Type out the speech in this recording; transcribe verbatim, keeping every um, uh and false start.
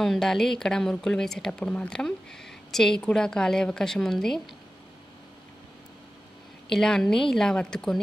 ఉండాలి. ఇక్కడ మురుకులు వేసేటప్పుడు మాత్రం చేయి కూడా కాలే అవకాశం ఉంది. ఇలా అన్నీ ఇలా వత్తుకొని.